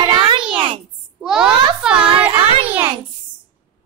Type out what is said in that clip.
Onions. O for onions.